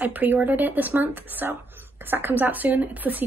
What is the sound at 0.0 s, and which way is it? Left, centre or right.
Speech, right.